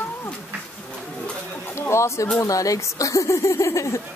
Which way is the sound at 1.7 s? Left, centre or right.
Left.